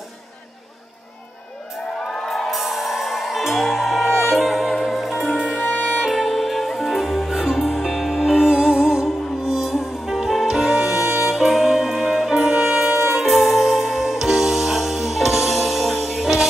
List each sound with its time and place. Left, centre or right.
2.0 s music: centre
5.6 s music: left
5.9 s music: centre
13.1 s music: centre